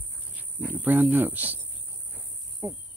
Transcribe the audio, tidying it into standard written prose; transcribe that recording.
And your brown nose.